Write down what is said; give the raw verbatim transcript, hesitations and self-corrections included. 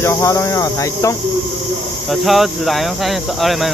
从花东到台东，的车子来用三线十二门。